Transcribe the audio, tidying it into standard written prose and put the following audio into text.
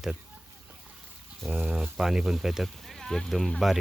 पाणी पण पितात एकदम भारी.